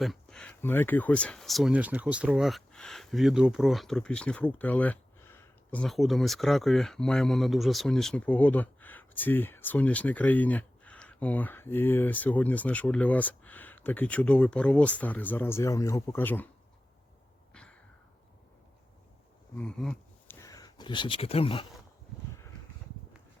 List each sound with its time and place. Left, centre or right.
0.0 s speech: centre
17.5 s a sound: centre
19.5 s speech: centre; by 21.7 s left